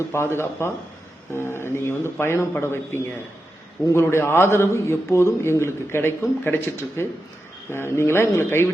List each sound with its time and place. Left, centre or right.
0.1 s a man's voice: left